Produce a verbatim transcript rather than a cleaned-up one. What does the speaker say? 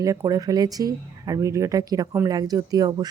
করে ফেলেছি। আর ভিডিওটা কীরকম লাগছে অতি অবশ্যই।